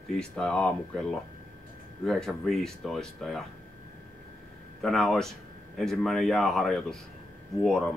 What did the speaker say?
Tiistai aamu kello 9.15 ja tänään olisi ensimmäinen jääharjoitusvuoro.